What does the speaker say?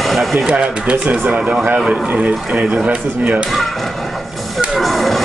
And I think I have the distance and I don't have it, and it just messes me up.